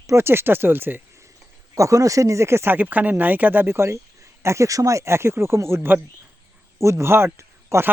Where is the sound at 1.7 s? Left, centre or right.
Right.